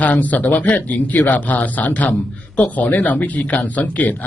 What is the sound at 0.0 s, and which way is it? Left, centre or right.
Speech, left.